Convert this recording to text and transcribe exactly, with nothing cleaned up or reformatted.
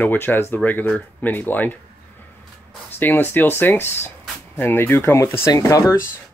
Which has the regular mini blind. Stainless steel sinks, and they do come with the sink covers.